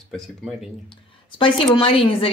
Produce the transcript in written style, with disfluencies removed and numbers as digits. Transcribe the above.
Спасибо Марине. Спасибо Марине за